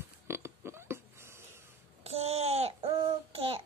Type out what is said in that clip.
K U K.